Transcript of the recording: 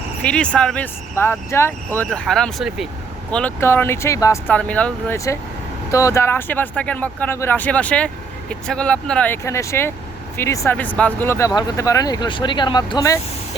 Free service বাস যায় পবিত্র হারাম শরীফে। কলক টাওয়ারের নিচেই বাস টার্মিনাল রয়েছে। তো যারা আশেপাশে থাকেন মক্কানগরের আশেপাশে, ইচ্ছা করলে আপনারা এখানে এসে ফ্রি সার্ভিস বাসগুলো ব্যবহার করতে পারেন। এগুলো শরিকার মাধ্যমে।